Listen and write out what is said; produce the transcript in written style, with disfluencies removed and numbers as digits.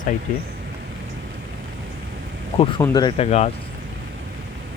সাইডে খুব সুন্দর একটা গাছ।